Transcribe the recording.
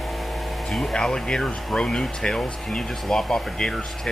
Do alligators grow new tails? Can you just lop off a gator's tail?